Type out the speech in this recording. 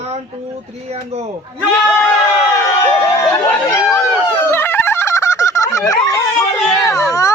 1, 2, 3 and go.